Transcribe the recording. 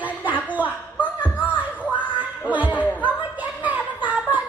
อะไรมึงด่ากูอ่ะ มึงอะโง่ไอ้ควาย ทำไมอะ เขามาเจ็ดแม่ภาษาบ้าน